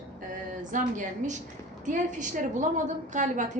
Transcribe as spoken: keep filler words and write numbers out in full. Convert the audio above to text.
E, zam gelmiş. Diğer fişleri bulamadım. Galiba.